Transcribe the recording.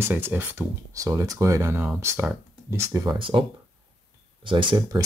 It's F2. So let's go ahead and start this device up. As I said, press